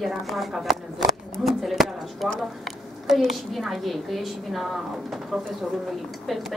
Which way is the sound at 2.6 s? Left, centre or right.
Centre.